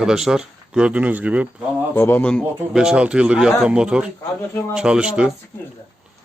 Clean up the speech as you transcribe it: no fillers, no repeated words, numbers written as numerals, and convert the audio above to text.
Arkadaşlar, gördüğünüz gibi babamın 5-6 yıldır yatan motor çalıştı.